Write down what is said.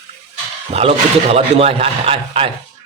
ভালো কিছু খাবার দিব, আয় আয় আয় আয়।